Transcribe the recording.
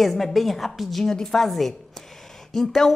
É bem rapidinho de fazer. Então,